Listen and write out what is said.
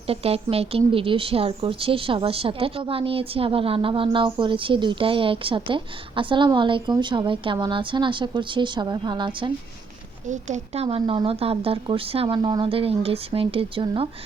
একটা cake making video share করছি সবার সাথে। কেকও বানিয়েছি, আবার রান্না বান্নাও করেছি, দুইটাই একসাথে। আসসালামু আলাইকুম, সবাই কেমন আছেন? আশা করছি সবাই ভালো আছেন। এই কেকটা আমার ননদ আবদার করছে আমার ননদের এঙ্গেজমেন্টের জন্য।